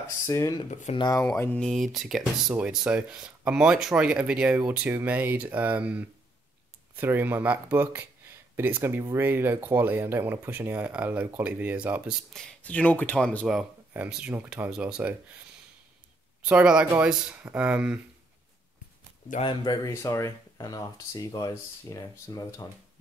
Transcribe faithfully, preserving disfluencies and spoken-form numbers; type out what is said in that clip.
Soon, but for now I need to get this sorted. So I might try get a video or two made um, through my MacBook, but it's gonna be really low quality. I don't wanna push any uh, low quality videos up. It's such an awkward time as well. Um, such an awkward time as well. So sorry about that, guys. Um, I am very, really sorry, and I'll have to see you guys, you know, some other time.